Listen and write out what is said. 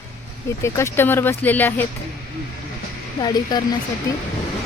इथे कस्टमर बसलेले आहेत दाढी करण्यासाठी.